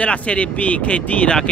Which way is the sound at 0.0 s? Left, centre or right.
Centre.